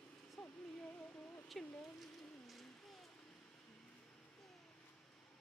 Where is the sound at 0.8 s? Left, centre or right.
Left.